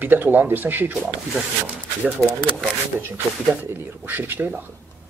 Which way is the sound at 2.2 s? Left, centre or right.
Centre.